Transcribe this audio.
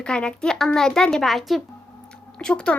Kaynak diye anlayabilir belki çok da.